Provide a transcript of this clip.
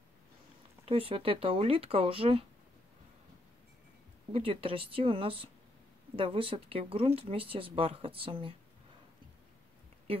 То есть вот эта улитка уже будет расти у нас до высадки в грунт вместе с бархатцами. И